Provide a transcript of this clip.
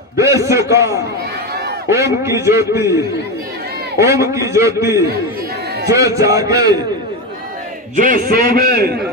बेसुका ओम की ज्योति, ओम की ज्योति, जो जागे जो सोवे।